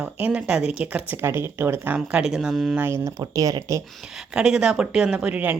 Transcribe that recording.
എന്നിട്ട് അതിലേക്ക് കുറച്ച് കടുക് ഇട്ട് കൊടുക്കാം. കടുക് നന്നായി ഒന്ന് പൊട്ടി വരട്ടെ. കടുക് ഇതാ പൊട്ടി വന്നപ്പോൾ ഒരു 2